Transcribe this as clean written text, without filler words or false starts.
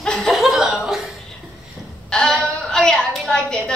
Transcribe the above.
Hello. Oh yeah, we liked it.